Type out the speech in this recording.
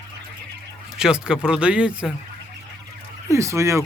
Частка продається. Ну і своє.